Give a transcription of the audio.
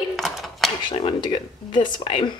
Actually, I wanted to go this way.